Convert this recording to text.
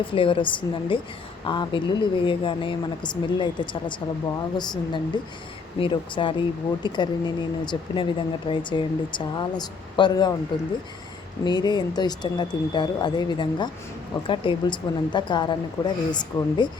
Flavour వస్తుందండి. ఆ వెల్లుల్లి వేయగానే మనకు స్మెల్ అయితే చాలా చాలా బాగా వస్తుందండి. మీరు ఒకసారి బోటి కర్రీని నేను చెప్పిన విధంగా ట్రై చేయండి, చాలా సూపర్గా ఉంటుంది. మీరే ఎంతో ఇష్టంగా తింటారు. అదేవిధంగా ఒక టేబుల్ స్పూన్ అంతా కారాన్ని కూడా వేసుకోండి.